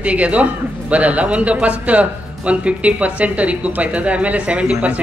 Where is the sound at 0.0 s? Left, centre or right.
Right.